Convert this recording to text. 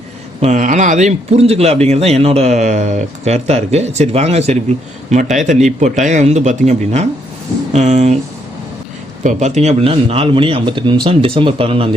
ஆனால் அதையும் புரிஞ்சுக்கல அப்படிங்கிறது தான் என்னோட கருத்தாக இருக்குது. சரி வாங்க, சரி நம்ம டயத்தை இப்போ டயம் வந்து பார்த்திங்க அப்படின்னா இப்போ பார்த்தீங்க அப்படின்னா 4:58 டிசம்பர் 11ஆம்.